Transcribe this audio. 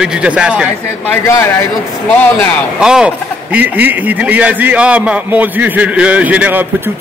Did you just ask him? I said, my God, I look small now. Oh, il a dit, oh mon Dieu, j'ai l'air un peu tout.